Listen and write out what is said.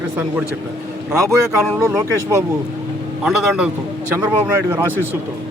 కూడా చెప్పారు. రాబోయే కాలంలో లోకేష్ బాబు అండదండలతో, చంద్రబాబు నాయుడు గారి ఆశీస్సులతో